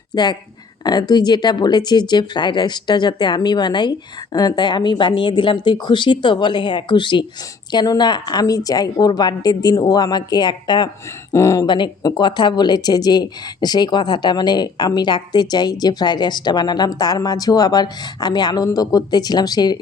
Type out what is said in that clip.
দেখ, তুই যেটা বলেছিস যে ফ্রাইড রাইসটা যাতে আমি বানাই, তাই আমি বানিয়ে দিলাম, তুই খুশি তো? বলে হ্যাঁ খুশি। কেননা আমি চাই ওর বার্থডের দিন ও আমাকে একটা মানে কথা বলেছে যে সেই কথাটা মানে আমি রাখতে চাই যে ফ্রাইড রাইসটা বানালাম। তার মাঝেও আবার আমি আনন্দ করতেছিলাম সেই।